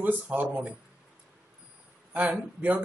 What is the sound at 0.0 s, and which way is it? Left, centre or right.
Speech, right.